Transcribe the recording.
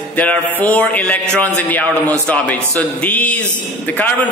There are 4 electrons in the outermost orbit. So the carbon